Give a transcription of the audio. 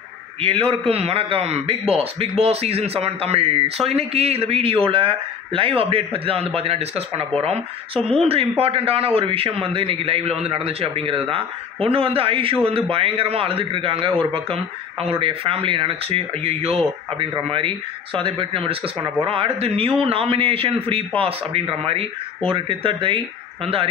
எல்லோருக்கும் வணக்கம். Bigg Boss season 7 Tamil. So இன்னைக்கு இந்த வீடியோவில் லைவ் அப்டேட் பற்றி தான் வந்து பார்த்தீங்கன்னா டிஸ்கஸ் பண்ண போகிறோம். ஸோ மூன்று இம்பார்ட்டண்ட்டான ஒரு விஷயம் வந்து இன்றைக்கி லைவில் வந்து நடந்துச்சு அப்படிங்கிறது தான். ஒன்று வந்து ஐஷு வந்து பயங்கரமாக அழுதுட்டு இருக்காங்க ஒரு பக்கம், அவங்களுடைய ஃபேமிலியை நினச்சி ஐயோ அப்படின்ற மாதிரி. ஸோ அதை பற்றி நம்ம டிஸ்கஸ் பண்ண போகிறோம். அடுத்து new nomination free pass அப்படின்ற மாதிரி ஒரு திட்டத்தை வந்து.